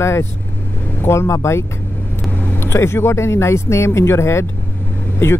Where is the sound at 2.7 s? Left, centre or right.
Left.